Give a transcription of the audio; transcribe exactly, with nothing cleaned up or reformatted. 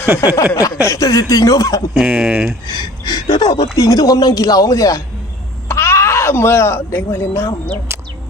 จะสิติงรู้ป่ะ เออ แล้วถ้าบ่ติงทุกคนนั่งกินเหล้าจังซี่ตามมาเด็กมาเล่นน้ำนะ